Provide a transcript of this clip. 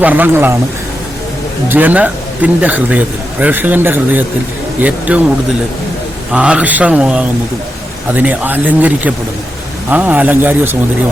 വർണ്ണങ്ങളാണ് ജനത്തിന്റെ ഹൃദയത്തിൽ, പ്രേക്ഷകന്റെ ഹൃദയത്തിൽ ഏറ്റവും കൂടുതൽ ആകർഷകമാകുന്നതും അതിനെ അലങ്കരിക്കപ്പെടുന്നതും. ആ ആലങ്കാരിക സൗന്ദര്യം.